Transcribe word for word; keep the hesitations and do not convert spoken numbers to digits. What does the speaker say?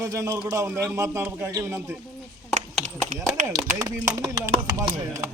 ಅಣ್ಣವ್ರು ಕೂಡ ಒಂದೆರಡು ಮಾತನಾಡಬೇಕಾಗಿ ವಿನಂತಿ. ಎರಡೇ ಹೇಳಿ, ಜೈ ಭೀಮನ್ನು ಇಲ್ಲ ಅಂದ್ರೆ ಶುಭಾಶಯ ಹೇಳಿ.